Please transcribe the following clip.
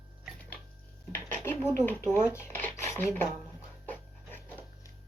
І буду готувати сніданок.